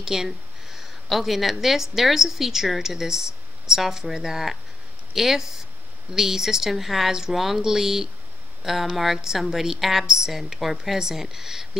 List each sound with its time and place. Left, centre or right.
0.0 s a woman's voice: centre